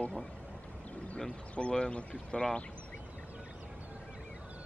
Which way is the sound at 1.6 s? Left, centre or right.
Left.